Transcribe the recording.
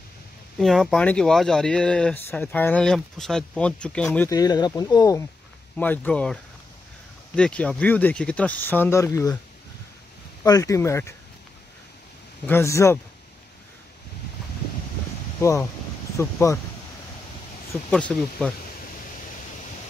यहाँ पानी की आवाज़ आ रही है, शायद फाइनली हम शायद पहुँच चुके हैं, मुझे तो यही लग रहा पहुँच। ओह my God, देखिए आप व्यू देखिए कितना शानदार व्यू है, अल्टीमेट, गजब, वाह, सुपर सुपर से भी ऊपर।